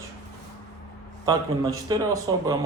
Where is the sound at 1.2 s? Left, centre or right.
Centre.